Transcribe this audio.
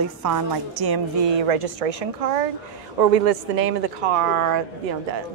Fun, like DMV registration card, where we list the name of the car, you know, the